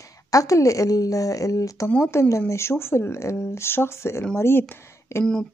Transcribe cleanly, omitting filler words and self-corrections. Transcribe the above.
أكل الطماطم لما يشوف الشخص المريض انه.